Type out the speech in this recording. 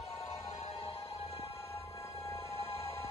(no speech)